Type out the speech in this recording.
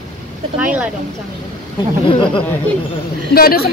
Laila dong, Cang. Nggak ada.